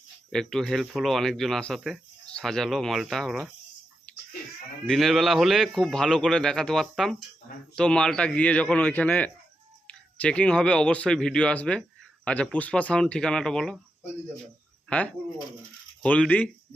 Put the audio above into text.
একটু হেল্প হলো অনেকজন আসাতে, সাজালো মালটা ওরা। দিনের বেলা হলে খুব ভালো করে দেখাতে পারতাম। তো মালটা গিয়ে যখন ওইখানে চেকিং হবে অবশ্যই ভিডিও আসবে। আচ্ছা, পুষ্পা সাউন্ড ঠিকানাটা বলো। হ্যাঁ, হলদি।